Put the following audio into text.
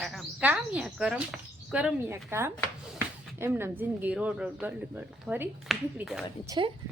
કામ, કામ યા કરમ, કરમ યા કામ, એમને જિંદગી રોડ રોડ ગળ ગળ ફરી નીકળી જવાની છે.